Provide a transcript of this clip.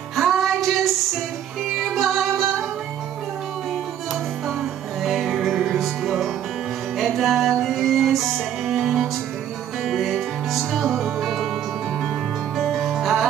I just sit here by my window in the fire's glow, and I listen to it snow.